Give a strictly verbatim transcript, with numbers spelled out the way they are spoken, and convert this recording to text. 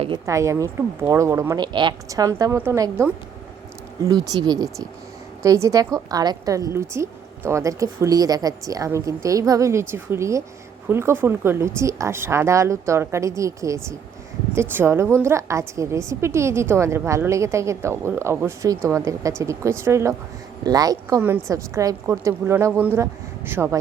তাই আমি একটু বড় বড় মানে এক ছান্তা মতন একদম লুচি ভেজেছি। তো এই যে দেখো আর একটা লুচি তোমাদেরকে ফুলিয়ে দেখাচ্ছি। আমি কিন্তু এইভাবে লুচি ফুলিয়ে ফুলকো ফুলকো লুচি আর সাদা আলুর তরকারি দিয়ে খেয়েছি। তো চলো বন্ধুরা, আজকের রেসিপিটি যদি তোমাদের ভালো লেগে থাকে তো অবশ্যই তোমাদের কাছে রিকোয়েস্ট রইল, like comment subscribe করতে ভুলো না বন্ধুরা। সবাই।